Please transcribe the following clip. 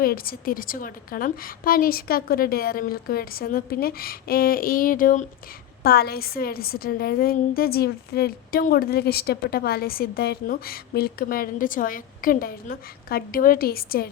മേടിച്ച് തിരിച്ചു കൊടുക്കണം. അപ്പോൾ അനീഷ്ക്കാക്കൊരു ഡയറി മിൽക്ക് മേടിച്ചു തന്നു. പിന്നെ ഈ ഒരു പാലൈസ് മേടിച്ചിട്ടുണ്ടായിരുന്നു. എന്റെ ജീവിതത്തിൽ ഏറ്റവും കൂടുതൽ ഇഷ്ടപ്പെട്ട പാലൈസ് ഇതായിരുന്നു. മിൽക്ക് മേഡിന്റെ ചോയൊക്കെ ഉണ്ടായിരുന്നു. അടിപൊളി ടേസ്റ്റായിരുന്നു.